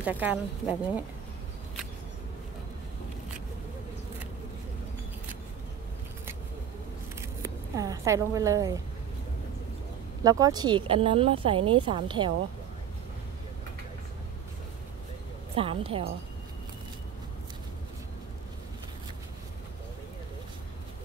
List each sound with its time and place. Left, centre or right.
0.0 s speech: centre
7.2 s zipper: centre
10.2 s speech: centre
15.5 s speech: right